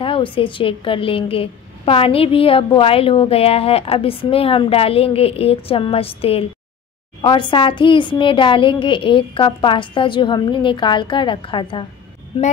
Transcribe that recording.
था उसे चेक कर लेंगे। पानी भी अब बॉयल हो गया है। अब इसमें हम डालेंगे 1 चम्मच तेल और साथ ही इसमें डालेंगे 1 कप पास्ता जो हमने निकाल कर रखा था। मैं।